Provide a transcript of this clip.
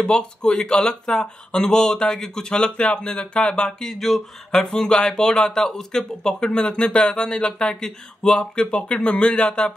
Box को एक अलग सा अनुभव होता है कि कुछ अलग से आपने रखा है। बाकी जो हेडफोन का आईपॉड आता है उसके पॉकेट में रखने पे ऐसा नहीं लगता है कि वो आपके पॉकेट में मिल जाता है।